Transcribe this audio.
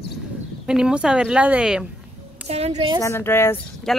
Venimos a ver la de San Andreas. San Andreas. Ya.